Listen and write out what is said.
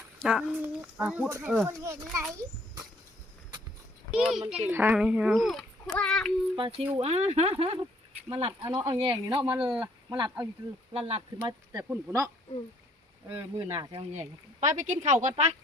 เนาะ อ่ะ ขุด เออ คนเห็นไหน มันเก่ง ทางนี้พี่น้อง ความ ปลาซิว มาลัดเอาเนาะ เอาแยงนี่เนาะ มาลัดเอา ลัดขึ้นมาแต่พุ่นพุ่นเนาะ เออ มื้อหน้าจะเอาแยง ไปกินข้าวก่อนไป